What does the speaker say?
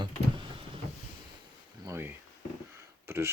No i prysznic.